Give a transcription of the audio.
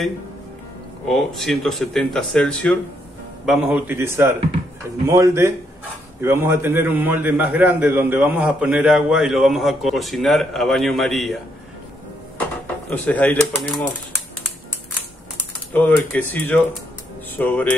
O 170 Celsius. Vamos a utilizar el molde y vamos a tener un molde más grande donde vamos a poner agua y lo vamos a cocinar a baño María. Entonces ahí le ponemos todo el quesillo sobre.